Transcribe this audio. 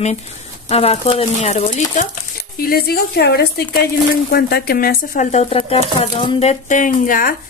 Abajo de mi arbolito. Y les digo que ahora estoy cayendo en cuenta que me hace falta otra caja donde tenga